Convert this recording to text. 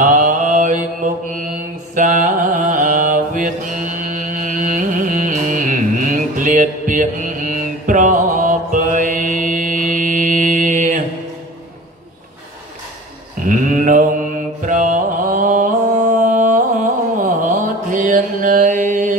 យមុខសាវិត ឃ្លាតពាក្យប្រពៃនងប្រធាននៃ។